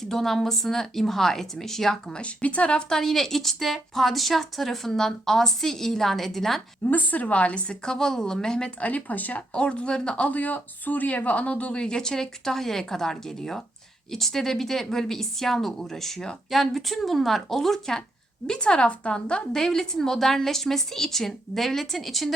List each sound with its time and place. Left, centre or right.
0.0 s a woman's voice: centre
2.1 s speech: left
2.9 s a woman's voice: centre
6.8 s speech: left; by 8.7 s centre
8.8 s speech: left
9.5 s speech: left
10.2 s a woman's voice: left; by 22.4 s centre